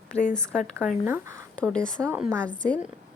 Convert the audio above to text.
Prince कटकडनं थोडंसं margin.